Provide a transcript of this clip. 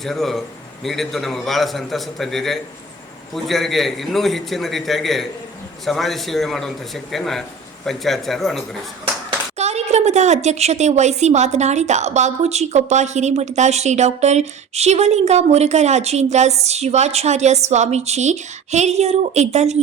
ಪೂಜ್ಯರು ನೀಡಿದ್ದು ನಮಗೆ ಭಾಳ ಸಂತಸ ತಂದಿದೆ. ಪೂಜ್ಯರಿಗೆ ಇನ್ನೂ ಹೆಚ್ಚಿನ ರೀತಿಯಾಗಿ ಸಮಾಜ ಸೇವೆ ಮಾಡುವಂಥ ಶಕ್ತಿಯನ್ನು ಪಂಚಾಚಾರ್ಯರು ಅನುಗ್ರಹಿಸಿದರು. ಕಾರ್ಯಕ್ರಮದ ಅಧ್ಯಕ್ಷತೆ ವಹಿಸಿ ಮಾತನಾಡಿದ ಬಾಗೋಜಿಕೊಪ್ಪ ಹಿರೇಮಠದ ಶ್ರೀ ಡಾಕ್ಟರ್ ಶಿವಲಿಂಗ ಮುರುಘರಾಜೇಂದ್ರ ಶಿವಾಚಾರ್ಯ ಸ್ವಾಮೀಜಿ, ಹಿರಿಯರು ಇದ್ದಲ್ಲಿ.